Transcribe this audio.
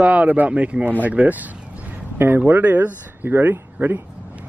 Thought about making one like this, and what it is, you ready? Ready?